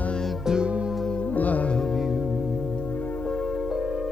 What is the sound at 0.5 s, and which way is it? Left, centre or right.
Music, centre.